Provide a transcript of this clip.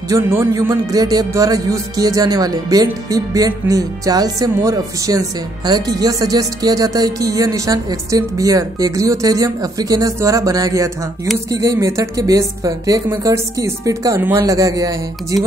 जो non human great app द्वारा use किए जाने वाले bent hip bent नी चाल से मोर एफिशिएंट है। हालांकि यह सजेस्ट किया जाता है कि यह निशान एक्सटिंक्ट बियर एग्रियोथेरियम अफ्रीकेनस द्वारा बनाया गया था। यूज की गई मेथड के बेस पर ट्रैक मेकर्स की स्पीड का अनुमान लगाया गया है। जीवन।